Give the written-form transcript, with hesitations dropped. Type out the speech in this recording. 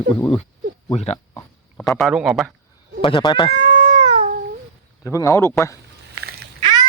อุ้ยอุ้ยอุ้ยนะ ไปไปลุงออกไป ไปเถอะไปไป เดี๋ยวเพิ่งเอาลูกไป